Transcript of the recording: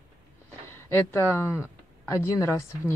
Это один раз в